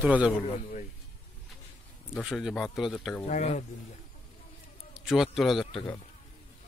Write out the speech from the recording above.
72,000 বলবো দর্শক, যে 72,000 টাকা বলবো, 74,000 টাকা।